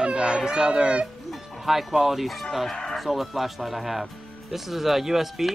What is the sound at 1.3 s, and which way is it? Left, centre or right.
Music, centre.